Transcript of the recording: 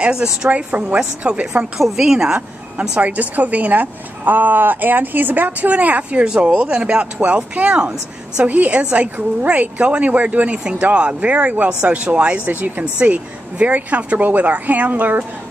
As a stray from Covina, I'm sorry, just Covina, and he's about 2.5 years old and about 12 pounds. So he is a great go anywhere, do anything dog. Very well socialized, as you can see. Very comfortable with our handler.